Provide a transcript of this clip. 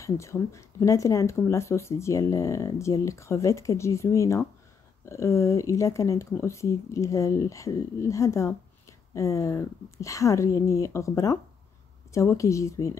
طحنتهم. البنات اللي عندكم la sauce ديال الكروفيت كتجي زوينة. الا كان عندكم aussi هذا الحار يعني غبرة حتى هو كيجي زوين.